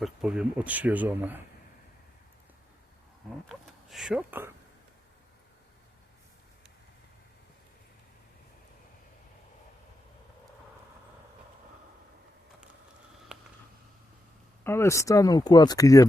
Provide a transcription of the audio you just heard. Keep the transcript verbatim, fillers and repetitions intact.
Tak powiem, odświeżone. O, siok. Ale stanu układki nie.